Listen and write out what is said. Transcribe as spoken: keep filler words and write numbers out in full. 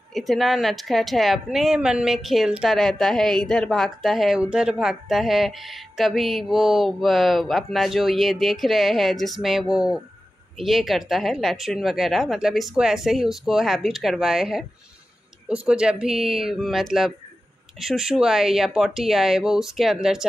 इतना नटखट है, अपने मन में खेलता रहता है, इधर भागता है उधर भागता है। कभी वो अपना जो ये देख रहे हैं जिसमें वो ये करता है लैट्रिन वगैरह, मतलब इसको ऐसे ही उसको हैबिट करवाए हैं। उसको जब भी मतलब शुशु आए या पॉटी आए वो उसके अंदर।